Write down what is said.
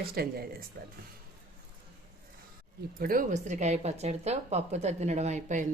Taste enjoy చేస్తాను. ఇప్పుడు ఉసిరికాయ పచ్చడితో పప్పుతో తినడం అయిపోయింది.